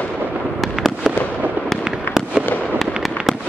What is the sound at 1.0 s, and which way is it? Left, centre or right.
Fireworks, centre.